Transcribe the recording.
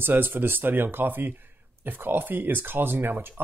Says for this study on coffee, if coffee is causing that much